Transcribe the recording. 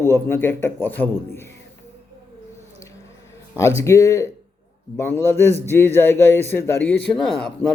আপনাকে একটা কথা বলি। আজকে বাংলাদেশ যে জায়গায় এসে দাঁড়িয়েছে না, আপনার।